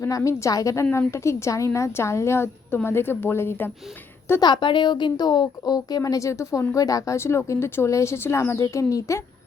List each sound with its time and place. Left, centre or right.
0.3 s a woman's voice: left
4.4 s a woman's voice: left